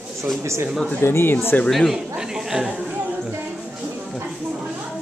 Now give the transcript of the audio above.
So you can say hello to Denny and say Renew. Yeah.